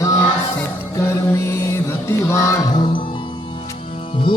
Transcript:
सत्कर्मी रती वाढो.